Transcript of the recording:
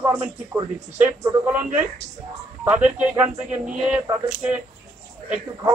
Government ঠিক করে দিচ্ছি, সেই প্রোটোকল অনুযায়ী তাদেরকে এখান থেকে নিয়ে তাদেরকে একটু।